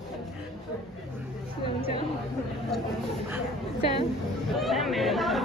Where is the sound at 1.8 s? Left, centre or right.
Centre.